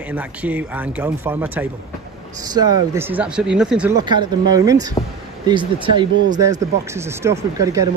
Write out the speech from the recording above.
In that queue and go and find my table. So this is absolutely nothing to look at at the moment. These are the tables, there's the boxes of stuff. We've got to get them.